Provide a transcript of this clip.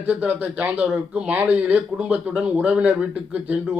நட்சத்திரத்தை சார்ந்தவர்களுக்கு மாலையிலே குடும்பத்துடன் உறவினர் வீட்டுக்கு சென்று